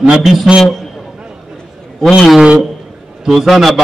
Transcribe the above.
Na biso oyo toza na.